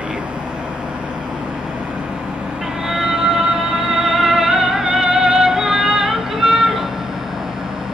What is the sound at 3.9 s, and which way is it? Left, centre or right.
Music, centre.